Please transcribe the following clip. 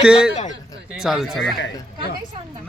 ते चालेल, चला.